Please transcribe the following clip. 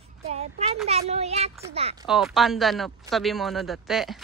パンダのやつだ。 Oh, パンダの食べ物だって。